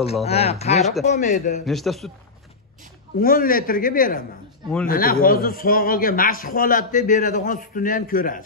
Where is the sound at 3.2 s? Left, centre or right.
Left.